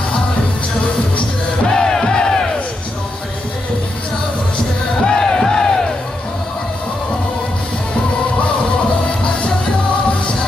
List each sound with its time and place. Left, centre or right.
1.7 s music: centre
5.0 s music: centre